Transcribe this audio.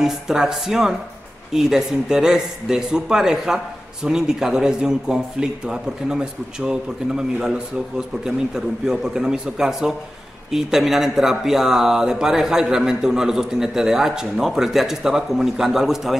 Distracción y desinterés de su pareja son indicadores de un conflicto. Ah, ¿por qué no me escuchó? ¿Por qué no me miró a los ojos? ¿Por qué me interrumpió? ¿Por qué no me hizo caso? Y terminan en terapia de pareja y realmente uno de los dos tiene TDAH, ¿no? Pero el TDAH estaba comunicando algo, estaba